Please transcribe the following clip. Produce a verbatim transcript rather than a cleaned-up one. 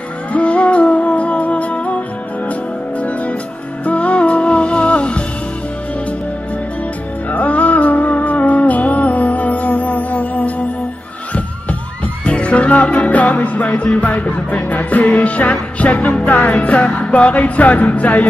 ทะเลาะกับเขาไม่ใช่ที่ไรก็จะเป็นหน้าที่ฉันเช็ดน้ำตาให้เธอบอกให้เธอทำใจ